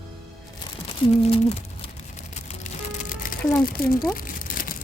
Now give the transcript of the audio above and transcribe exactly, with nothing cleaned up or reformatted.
음, 칼랑코인가?